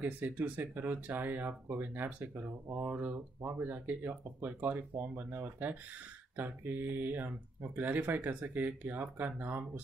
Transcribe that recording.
सेतु से करो, चाहे आप कोविन ऐप से करो, और वहाँ पे जाके आपको एक और एक फॉर्म भरना होता है ताकि वो क्लैरिफाई कर सके कि आपका नाम उस।